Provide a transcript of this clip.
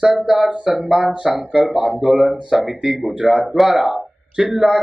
સરદાર સન્માન સંકલ્પ આંદોલન સમિતિ ગુજરાત દ્વારા જિલ્લા